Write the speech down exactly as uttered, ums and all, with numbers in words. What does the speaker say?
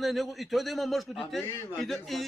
на него и той да има мъжко дете и да, и,